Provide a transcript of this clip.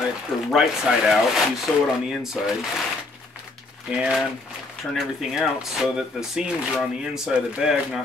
Or right side out. You sew it on the inside and turn everything out so that the seams are on the inside of the bag, not